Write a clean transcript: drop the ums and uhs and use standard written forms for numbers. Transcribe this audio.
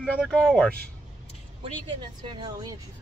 Another car wash. What are you getting at Spirit Halloween if you